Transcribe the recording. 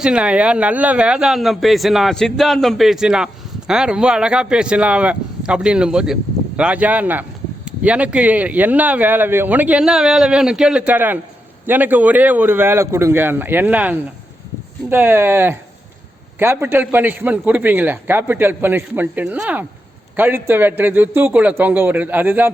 பேசினாயா, நல்ல வேதாந்தம் பேசினான், சித்தாந்தம் பேசினான், ரொம்ப அழகாக பேசினான் அவன் அப்படின்னும் போது, ராஜா எனக்கு என்ன வேலை வேணும், உனக்கு என்ன வேலை வேணும் கேளு தரேன், எனக்கு ஒரே ஒரு வேலை கொடுங்க. என்ன? இந்த கேபிட்டல் பனிஷ்மெண்ட் கொடுப்பீங்களே, கேபிட்டல் பனிஷ்மெண்ட்டுன்னா கழுத்தை வெட்டுறது, தூக்குள்ள தொங்க விடுறது, அதுதான்.